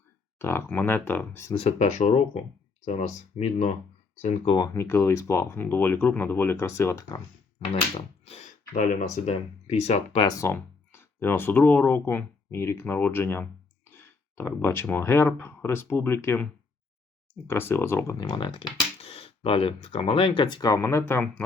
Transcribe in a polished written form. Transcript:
Так, монета 71-го року. Це у нас мідно-цинково-нікелевий сплав. Ну, доволі крупна, доволі красива така монета. Далі у нас іде 50 песо 92-го року, мій рік народження. Так, бачимо герб республіки. Красиво зроблені монетки. Далі така маленька, цікава монета.